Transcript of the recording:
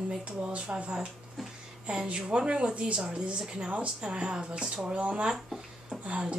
Make the walls 5 high. And if you're wondering what these are, these are the canals, and I have a tutorial on that, on how to do.